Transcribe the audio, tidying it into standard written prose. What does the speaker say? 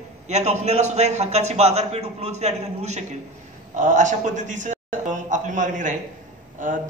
या कंपन्यांना सुद्धा एक हक्काची बाजारपेठ उपलब्ध त्या ठिकाणी होऊ शकेल. अशा पद्धतीचं आपली मागणी राहील.